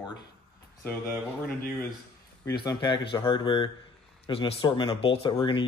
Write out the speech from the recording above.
So what we're gonna do is we just unpackage the hardware. There's an assortment of bolts that we're gonna